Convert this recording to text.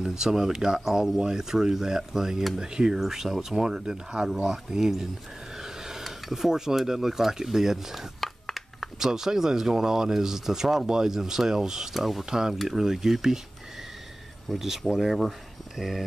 And some of it got all the way through that thing into here, so it's a wonder it didn't hydrolock the engine. But fortunately, it doesn't look like it did. So the second thing that's going on is the throttle blades themselves over time get really goopy with just whatever, and